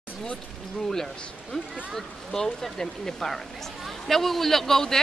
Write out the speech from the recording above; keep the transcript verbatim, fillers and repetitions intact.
Good rulers. Hmm? He put both of them in the paradise. Now we will go there.